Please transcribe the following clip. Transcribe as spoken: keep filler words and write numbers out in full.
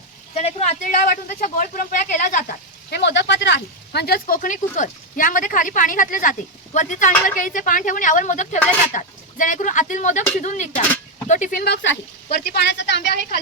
जेणेकरून आतील डाळ वाटून त्याच्या गोड पुरणपोळ्या केल्या जातात. हे मोदक पात्र आहे, म्हणजेच कोकणी कुकर. यामध्ये खाली पाणी घातले जाते. वरती चाळणीवर केळीचे पान ठेवून यावर मोदक ठेवले जातात, जेणेकरून आतील मोदक शिजून निघतात. तो टिफिन बॉक्स आहे. वरती पाण्याचा तांब्या आहे, खाली.